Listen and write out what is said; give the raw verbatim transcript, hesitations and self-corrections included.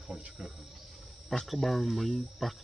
ថយឆ្កឹះ។ ប៉ះក្បាលមិញប៉ះ។